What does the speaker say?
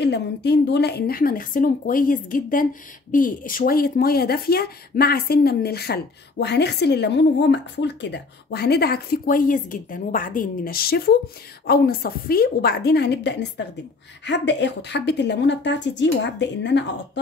الليمونتين دول ان إحنا نغسلهم كويس جدا بشوية مية دافيه مع سنة من الخل، وهنغسل الليمون وهو مقفول كده، وهندعك فيه كويس جدا، وبعدين ننشفه أو نصفيه، وبعدين هنبدا نستخدمه. هبدا اخد حبه الليمونه بتاعتي دي وهبدا ان أنا اقطعها.